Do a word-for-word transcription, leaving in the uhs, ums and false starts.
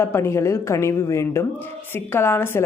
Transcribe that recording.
பணிகளில் கனிவு வேண்டும். சிக்கலான சில.